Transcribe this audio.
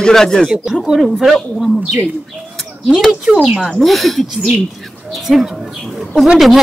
Gerageza. Ariko urumva rero wa mubyeyi we, nyiri icyuma niwe ufite ikirindi, sibyo? Ubundi.